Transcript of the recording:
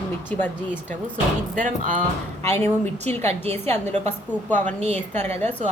మిర్చి బజ్జీ ఇష్టము. సో ఇద్దరం ఆయనేమో మిర్చీలు కట్ చేసి అందులో పసుపు ఉప్పు అవన్నీ వేస్తారు కదా, సో.